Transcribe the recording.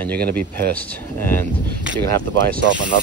And you're going to be pissed, and you're going to have to buy yourself another.